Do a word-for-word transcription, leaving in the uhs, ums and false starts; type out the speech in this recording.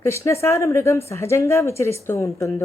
కృష్ణసార మృగం సహజంగా విచరిస్తూ ఉంటుందో.